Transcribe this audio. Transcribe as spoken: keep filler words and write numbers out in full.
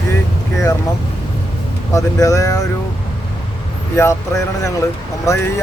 കയറണം. അതിന്റേതായ ഒരു യാത്രയിലാണ് ഞങ്ങൾ. നമ്മുടെ ഈ.